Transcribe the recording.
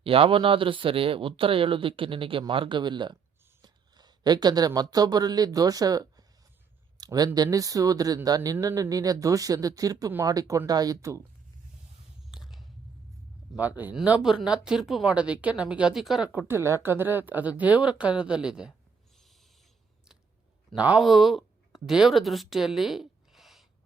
ಯಾವನಾದರೂ ಸರಿ ಉತ್ತರ ಹೇಳೋದಕ್ಕೆ ನಿನಗೆ ಮಾರ್ಗವಿಲ್ಲ. ಏಕೆಂದರೆ ಮತ್ತೊಬ್ಬರಲ್ಲಿ ದೋಷವೆಂದೆನ್ನಿಸುವುದರಿಂದ ನಿನ್ನನ್ನು ನೀನೇ ದೋಷಿ ಎಂದು ತೀರ್ಪು ಮಾಡಿಕೊಂಡಾಯಿತು. ಇನ್ನೊಬ್ಬರನ್ನ ತೀರ್ಪು ಮಾಡೋದಕ್ಕೆ ನಮಗೆ ಅಧಿಕಾರ ಕೊಟ್ಟಿಲ್ಲ. ಯಾಕಂದರೆ ಅದು ದೇವರ ಕಾರ್ಯದಲ್ಲಿದೆ. ನಾವು ದೇವರ ದೃಷ್ಟಿಯಲ್ಲಿ.